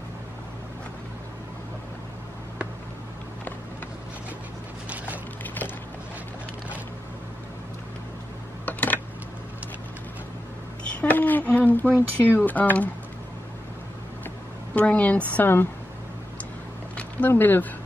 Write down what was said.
Okay, and I'm going to bring in some little bit of